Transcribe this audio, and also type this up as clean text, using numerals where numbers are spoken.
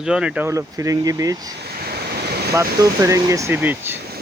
এটা হলো Ferringhi beach, Batu Ferringhi sea beach.